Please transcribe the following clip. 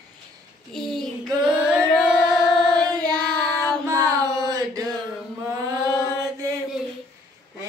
Igũrũ ya maũndũ mothe.